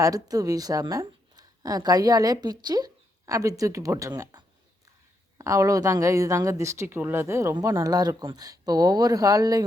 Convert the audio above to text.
அறுத்து வீசாமல் கையாலே பிச்சு அப்படி தூக்கி போட்டுருங்க. அவ்வளோதாங்க. இதுதாங்க திஷ்டிக்கு உள்ளது. ரொம்ப நல்லாயிருக்கும். இப்போ ஒவ்வொரு ஹால்லையும்.